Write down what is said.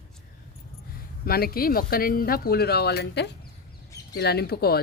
మనకి మొక్క నిండా పూలు రావాలంటే ఇలా నింపుకోవాలి.